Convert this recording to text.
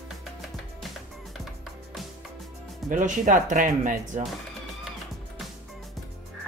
Velocità 3,5.